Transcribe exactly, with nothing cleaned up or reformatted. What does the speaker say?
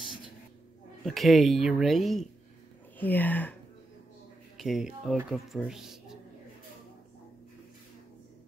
Okay, you ready? Yeah. Okay, I'll go first.